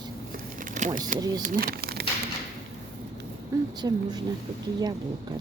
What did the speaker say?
Ось різне. Ну, це можна тут і яблука.